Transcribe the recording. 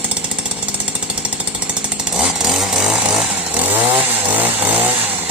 (no speech)